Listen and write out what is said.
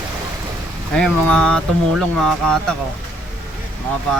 Ayun, mga tumulong mga katak oh. Mga